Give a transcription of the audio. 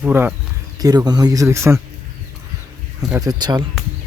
পুরা কীরকম হয়ে গেছে দেখছেন গাছের ছাল।